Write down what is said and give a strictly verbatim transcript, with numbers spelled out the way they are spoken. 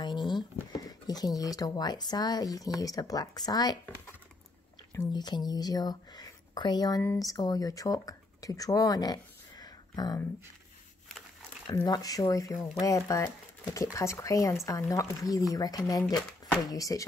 You can use the white side, or you can use the black side. And you can use your crayons or your chalk to draw on it. Um, I'm not sure if you're aware, but the KidPass crayons are not really recommended for usage.